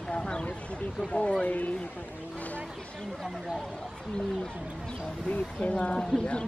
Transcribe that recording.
Come on, Kitty, good boy. Breathe, Kayla.